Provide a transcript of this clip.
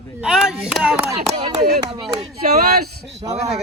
সাবাস।